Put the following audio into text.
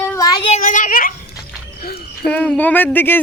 বোমের দিকে।